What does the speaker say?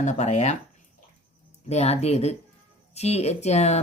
പറയാം. ഇത് ആദ്യം ഇത്.